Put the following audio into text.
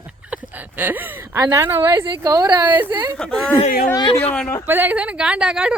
આ નાનો ભાઈ છે, કવરાવે છે. બધા છે ને ગાંડા કાઢવા.